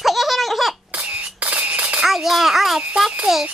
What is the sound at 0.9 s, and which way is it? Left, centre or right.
Cough, right.